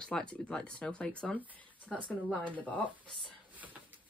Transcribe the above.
Just liked it with like the snowflakes on. So that's going to line the box.